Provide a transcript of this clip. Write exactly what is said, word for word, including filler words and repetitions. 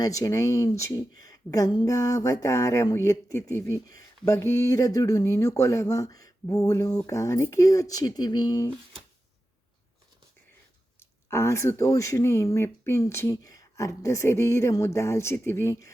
జనయించి గంగావతారము ఎత్తితివి. భగీరథుడు నిను కొలవ భూలోకానికి వచ్చితివి. ఆశుతోషుని మెప్పించి అర్ధ శరీరము దాల్చితివి.